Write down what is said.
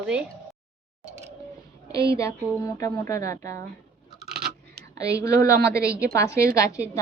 হবে। এই দেখো মোটা মোটা ডাঁটা। আর এইগুলো হলো আমাদের এই যে পাশের গাছের।